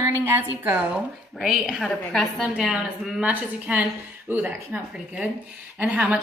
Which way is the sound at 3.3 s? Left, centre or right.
Centre.